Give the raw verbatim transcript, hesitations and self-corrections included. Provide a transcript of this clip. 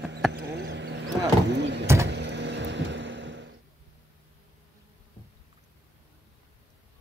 Ou uma dúzia.